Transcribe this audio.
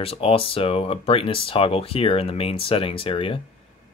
There's also a brightness toggle here in the main settings area.